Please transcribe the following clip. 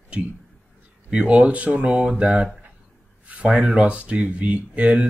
T. We also know that final velocity VL